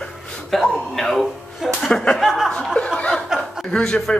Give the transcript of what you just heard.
No. Who's your favorite?